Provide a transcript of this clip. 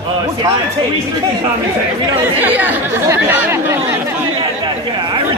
We're commentating. We commentate. We don't. Yeah. I